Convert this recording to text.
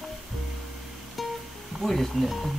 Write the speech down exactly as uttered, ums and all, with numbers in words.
すごいですね。